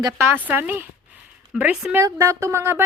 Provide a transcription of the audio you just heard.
Gatasan eh. Breast milk daw to mga bay.